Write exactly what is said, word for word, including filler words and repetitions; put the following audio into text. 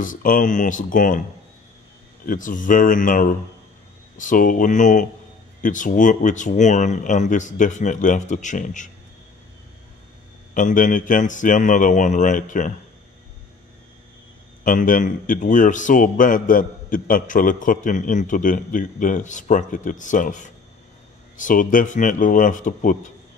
Is almost gone. It's very narrow. So we know it's, it's worn, and this definitely have to change. And then you can see another one right here. And then it wears so bad that it actually cutting into the, the, the sprocket itself. So definitely we have to put